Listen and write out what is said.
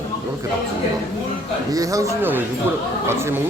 이렇게 딱 줍니다. 이게 향신료를 6g 같이 먹는.